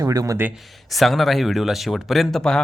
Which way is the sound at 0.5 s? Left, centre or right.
Centre.